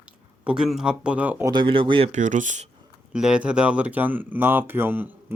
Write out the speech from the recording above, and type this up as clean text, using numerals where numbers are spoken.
Bugün Habbo'da oda vlogu yapıyoruz. LTD alırken ne yapıyorum?